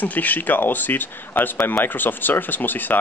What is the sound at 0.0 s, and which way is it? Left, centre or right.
Speech, left.